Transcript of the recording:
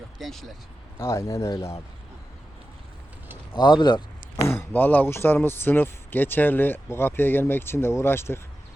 Gençler. Aynen öyle abi. Abiler, vallahi kuşlarımız sınıf geçerli. Bu kapıya gelmek için de uğraştık.